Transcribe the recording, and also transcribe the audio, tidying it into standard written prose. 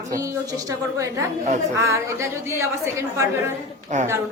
আমিও চেষ্টা করবো এটা। আর এটা যদি আবার সেকেন্ড পার্ট বেরোয়, দারুণ।